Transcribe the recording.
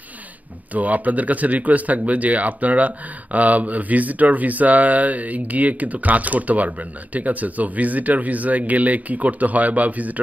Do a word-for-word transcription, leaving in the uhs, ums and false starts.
তো আপনাদের কাছে রিকোয়েস্ট থাকবে যে আপনারা ভিজিটর ভিসা গিয়ে কিন্তু কাজ করতে পারবেন না, ঠিক আছে? তো ভিজিটর ভিসায় গেলে কি করতে হয় বা ভিজিটর